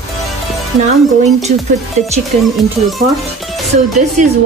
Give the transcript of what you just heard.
Now I'm going to put the chicken into the pot. So this is